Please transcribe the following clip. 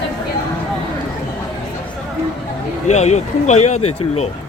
야, 이거 통과해야 돼, 질로.